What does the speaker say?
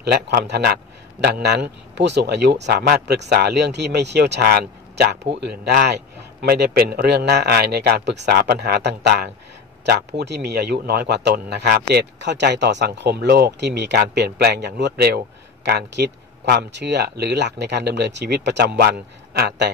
และความถนัด ดังนั้นผู้สูงอายุสามารถปรึกษาเรื่องที่ไม่เชี่ยวชาญจากผู้อื่นได้ ไม่ได้เป็นเรื่องน่าอายในการปรึกษาปัญหาต่างๆ จากผู้ที่มีอายุน้อยกว่าตนนะครับ 7. เข้าใจต่อสังคมโลกที่มีการเปลี่ยนแปลงอย่างรวดเร็ว การคิด ความเชื่อหรือหลักในการดำเนินชีวิตประจำวันอาจแตก